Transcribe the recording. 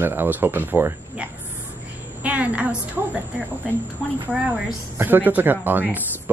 That I was hoping for. Yes. And I was told that they're open 24 hours. I feel like that's like an unspoken.